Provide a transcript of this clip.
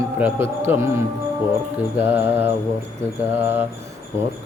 പ്രഭുത്വം ഓർക്കുക, ഓർക്കുക, ഓർക്കുക.